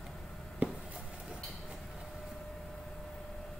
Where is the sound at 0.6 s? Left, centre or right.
Right.